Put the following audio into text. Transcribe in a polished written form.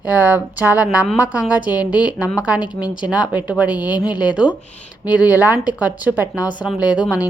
చాలా నమ్మకంగా చేయండి. నమ్మకానికి మించిన పెట్టుబడి ఏమీ లేదు. మీరు ఎలాంటి ఖర్చు పెట్టనవసరం లేదు. మన.